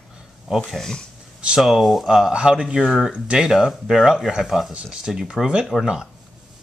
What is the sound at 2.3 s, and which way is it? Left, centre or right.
A child's voice, centre.